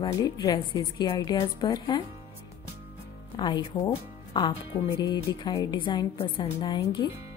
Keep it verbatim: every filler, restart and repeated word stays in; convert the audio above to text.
वाली ड्रेसेस की आइडियाज़ पर है। I hope आपको मेरे दिखाए डिज़ाइन पसंद आएंगे।